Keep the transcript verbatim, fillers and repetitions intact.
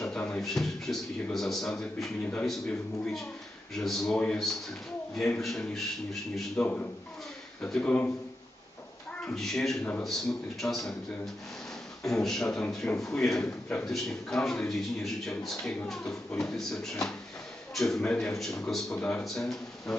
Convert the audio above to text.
Szatana i wszystkich jego zasadzek, byśmy nie dali sobie wmówić, że zło jest większe niż, niż, niż dobro. Dlatego w dzisiejszych nawet smutnych czasach, gdy szatan triumfuje praktycznie w każdej dziedzinie życia ludzkiego, czy to w polityce, czy, czy w mediach, czy w gospodarce, nam